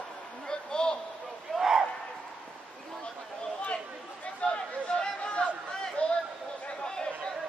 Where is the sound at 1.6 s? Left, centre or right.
Centre.